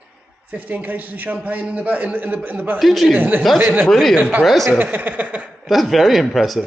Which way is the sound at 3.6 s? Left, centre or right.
Right.